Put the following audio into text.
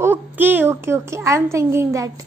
Okay. I'm thinking that.